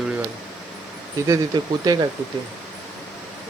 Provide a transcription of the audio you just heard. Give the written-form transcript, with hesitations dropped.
पिवळीवाली. तिथे तिथे कुठे काय कुठे?